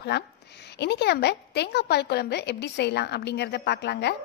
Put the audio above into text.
போகலாம். இன்றைக்கி நம்ம தேங்காய் பால் குழம்பு எப்படி செய்யலாம் அப்படிங்கிறத பார்க்கலாங்க.